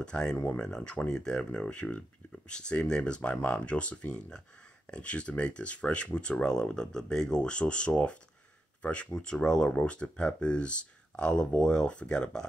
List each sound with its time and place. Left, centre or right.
0.0 s speech: centre